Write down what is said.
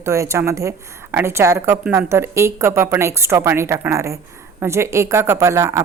तो याच्यामध्ये. आणि 4 कप नंतर 1 कप आपण एक्स्ट्रा पाणी टाकणार आहे, म्हणजे एका कपाला.